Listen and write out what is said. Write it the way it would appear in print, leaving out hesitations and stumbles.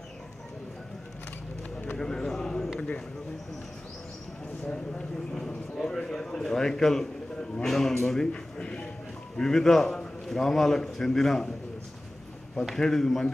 రాయికల్ మండలంలోని వివిధ గ్రామాలకు చెందిన 18 మంది.